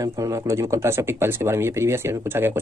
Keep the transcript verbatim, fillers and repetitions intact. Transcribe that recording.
Pharmacology में contraceptive piles के बारे में ये प्रीवियस ईयर में पूछा गया।